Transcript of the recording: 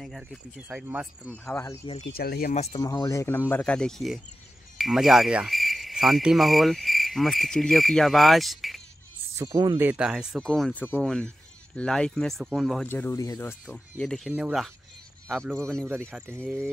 घर के पीछे साइड मस्त हवा हल्की हल्की चल रही है, मस्त माहौल है एक नंबर का। देखिए मज़ा आ गया, शांति माहौल, मस्त चिड़ियों की आवाज़, सुकून देता है, सुकून सुकून। लाइफ में सुकून बहुत ज़रूरी है दोस्तों। ये देखिए नेवरा, आप लोगों को नेवरा दिखाते हैं।